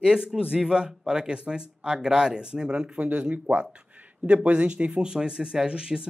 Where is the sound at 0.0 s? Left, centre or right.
Centre.